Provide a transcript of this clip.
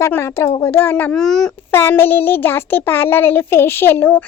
ಮಾತ್ರ ಹೋಗೋದು. ನಮ್ಮ ಫ್ಯಾಮಿಲಿಲಿ ಜಾಸ್ತಿ ಪಾರ್ಲರಲ್ಲಿ ಫೇಶಿಯಲ್ಲು.